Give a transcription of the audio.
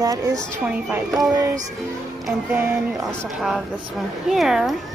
That is $25. And then you also have this one here.